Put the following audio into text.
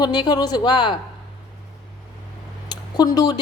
คนนี้เขารู้สึกว่า คุณดู